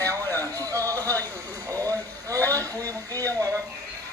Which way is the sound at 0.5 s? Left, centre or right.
Right.